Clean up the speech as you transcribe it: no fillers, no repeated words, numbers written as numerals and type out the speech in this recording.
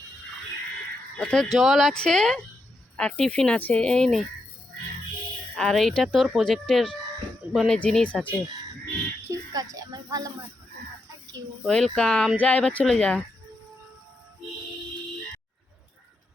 অর্থাৎ জল আছে আর টিফিন আছে, এই নে। আর এইটা তোর প্রজেক্টের মানে জিনিস আছে। ঠিক আছে, আমার ভালো মাথা, thank you. Welcome, যা এবার চলে যা।